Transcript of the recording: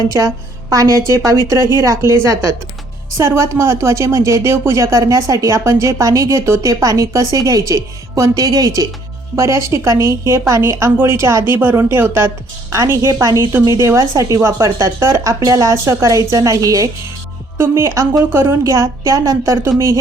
पाण्याचे पावित्र्यही राखले जातात. सर्वात महत्त्वाचे म्हणजे देवपूजा करण्यासाठी आपण जे पाणी घेतो ते पाणी कसे घ्यायचे, कोणते घ्यायचे. बऱ्याच ठिकाणी हे पाणी आंघोळीच्या आधी भरून ठेवतात आणि हे पाणी तुम्ही देवांसाठी वापरतात, तर आपल्याला असं करायचं नाही आहे. तुम्ही आंघोळ करून घ्या, त्यानंतर तुम्ही हे.